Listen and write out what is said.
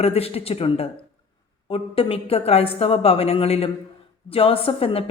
പ്രതിഷ്ഠിച്ചിട്ടുണ്ട്. ഒട്ടുമിക്ക ക്രൈസ്തവ ഭവനങ്ങളിലും ജോസഫ് എന്ന